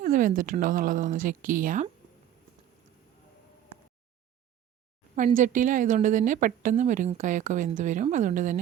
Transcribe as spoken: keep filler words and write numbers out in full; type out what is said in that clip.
ഇത് വെന്തിട്ടുണ്ടോ എന്നുള്ളതൊന്ന് ചെക്ക് ചെയ്യാം. മൺചട്ടിയിലായതുകൊണ്ട് തന്നെ പെട്ടെന്ന് മുരിങ്ങക്കായൊക്കെ വെന്ത് വരും. അതുകൊണ്ട് തന്നെ.